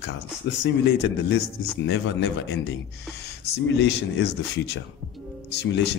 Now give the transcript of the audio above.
Cars, the simulate, and the list is never, never ending. Simulation is the future. Simulation.